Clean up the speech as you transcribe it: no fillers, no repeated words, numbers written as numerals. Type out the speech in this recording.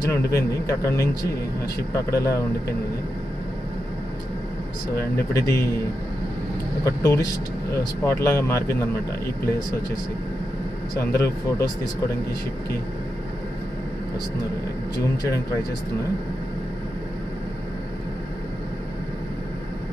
ఉండిపోయింది. ఇంకా అక్కడి నుంచి ఆ షిప్ అక్కడలా ఉండిపోయింది. సో అండ్ ఇప్పుడు ఇది ఒక టూరిస్ట్ స్పాట్ లాగా మారిపోయింది అనమాట ఈ ప్లేస్ వచ్చేసి. సో అందరూ ఫొటోస్ తీసుకోవడానికి షిప్కి వస్తున్నారు. జూమ్ చేయడానికి ట్రై చేస్తున్నా.